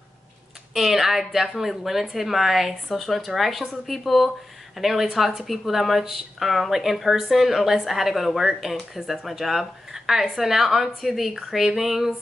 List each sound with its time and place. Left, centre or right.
0.7 s a woman's voice: centre